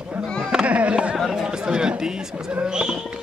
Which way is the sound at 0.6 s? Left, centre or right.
Right.